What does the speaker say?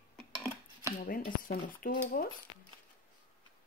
Como ven, estos son los tubos.